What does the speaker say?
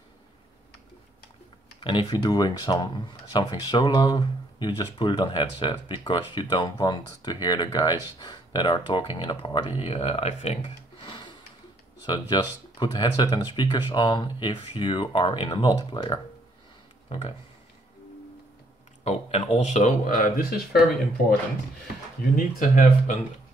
And if you're doing something solo, you just put it on headset, because you don't want to hear the guys that are talking in a party, I think. So just put the headset and the speakers on if you are in a multiplayer. Okay. Oh, and also, this is very important. You need to have an